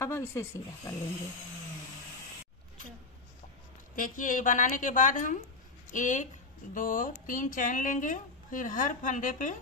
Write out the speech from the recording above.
अब इसे सीधा कर लेंगे। देखिए ये बनाने के बाद हम 1 2 3 चैन लेंगे, फिर हर फंदे पे।